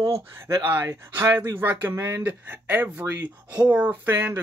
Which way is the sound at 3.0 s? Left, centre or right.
Right.